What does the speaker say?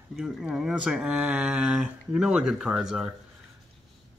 You know, say, eh, you know what good cards are.